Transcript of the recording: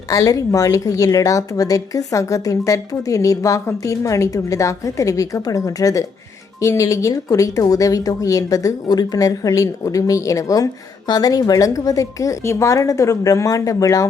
அலரி மாளிகையில் நடாத்துவதற்கு சங்கத்தின் தற்போதைய நிர்வாகம் தீர்மானித்துள்ளதாக தெரிவிக்கப்படுகின்றது. இந்நிலையில் குறித்த உதவித்தொகை என்பது உறுப்பினர்களின் உரிமை எனவும் அதனை வழங்குவதற்கு இவ்வாறானதொரு பிரம்மாண்ட விழா.